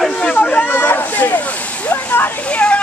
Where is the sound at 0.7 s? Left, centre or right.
Left.